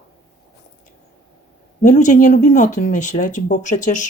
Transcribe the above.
My ludzie nie lubimy o tym myśleć, bo przecież